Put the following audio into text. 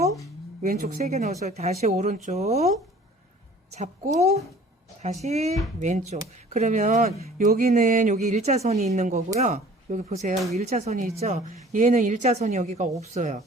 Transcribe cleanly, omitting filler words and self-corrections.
왼쪽 세게 넣어서 다시 오른쪽 잡고 다시 왼쪽. 그러면 여기는 여기 일자선이 있는 거고요. 여기 보세요. 여기 일자선이 있죠? 얘는 일자선이 여기가 없어요.